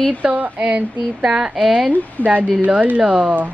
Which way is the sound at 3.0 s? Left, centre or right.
Right.